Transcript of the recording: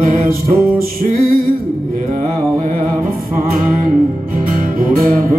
Last horseshoe that I'll ever find, whatever.